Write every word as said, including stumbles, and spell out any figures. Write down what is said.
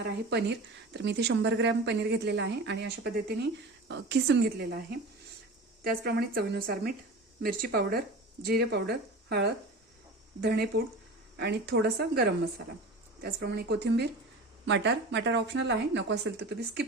आहे पनीर. तर मी इथे शंभर ग्रॅम पनीर घेतलेलं आहे आणि अशा पद्धतीने खिसून घेतलेलं आहे. त्याचप्रमाणे चवीनुसार मीठ, मिरची पावडर, जिरे पावडर, हळद, धणेपूड आणि थोडासा गरम मसाला. त्याचप्रमाणे कोथिंबीर, मटार. मटार ऑप्शनल आहे, नको असेल तर तुम्ही स्किप.